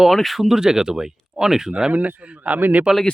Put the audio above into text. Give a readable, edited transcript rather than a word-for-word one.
অনেক সুন্দর জায়গা তো ভাই, অনেক সুন্দর। আমি নেপালে গেছি।